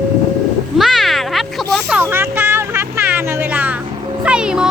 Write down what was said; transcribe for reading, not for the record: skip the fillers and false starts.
มาแล้วครับขบวน 259 นะครับ มาในเวลา4โม